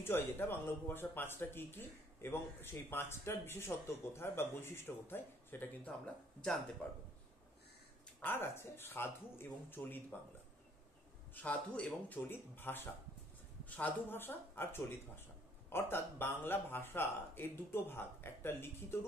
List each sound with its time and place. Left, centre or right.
0.0 s speech: left
8.2 s speech: left
11.3 s speech: left